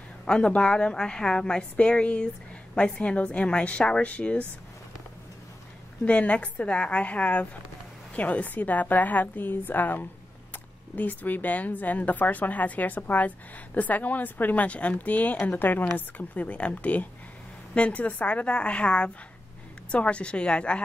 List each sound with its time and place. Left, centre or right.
0.2 s a woman's voice: centre
6.0 s a woman's voice: centre